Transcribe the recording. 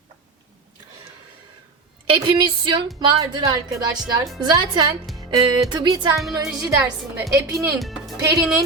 Epimisyum vardır arkadaşlar. Zaten tıbbi terminoloji dersinde epinin, perinin.